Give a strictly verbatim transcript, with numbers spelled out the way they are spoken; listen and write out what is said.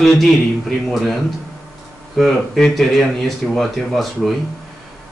Clădirii, în primul rând, că pe teren este U A T Vaslui.